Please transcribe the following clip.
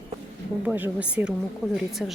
У бежево-сірому кольорі це вже.